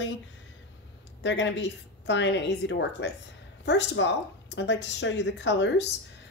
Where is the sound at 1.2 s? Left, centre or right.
Left.